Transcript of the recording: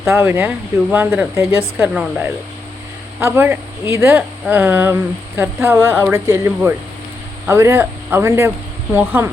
കർത്താവിന് രൂപാന്തരം തേജസ്കരണം ഉണ്ടായത്. അപ്പോൾ ഇത് കർത്താവ് അവിടെ ചെല്ലുമ്പോൾ അവർ അവന്റെ മുഖം.